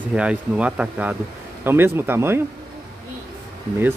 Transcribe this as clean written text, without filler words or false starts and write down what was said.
Reais no atacado. É o mesmo tamanho? Isso.